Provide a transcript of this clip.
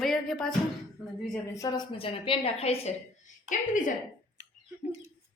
વયા ગયા પાછા અને દ્વિજાબેન સરસ મજાના પેંડા ખાય છે. કેમ દ્વિજા?